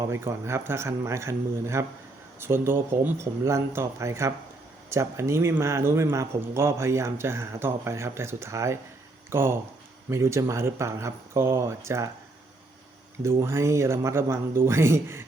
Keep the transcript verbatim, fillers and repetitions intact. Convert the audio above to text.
ไปก่อนนะครับ ถ้าคันไม้คันมือนะครับ ส่วนตัวผมผม run ต่อไปครับ จับอันนี้ไม่มาอันนู้นไม่มาผมก็พยายามจะหาต่อไปครับ แต่สุดท้ายก็ไม่รู้จะมาหรือเปล่าครับ ก็จะ ดูให้ระมัดระวังดูให้